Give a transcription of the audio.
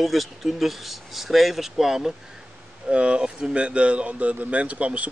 Dus toen de schrijvers kwamen, of toen de mensen kwamen zoeken.